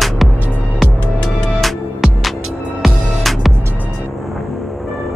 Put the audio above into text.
(no speech)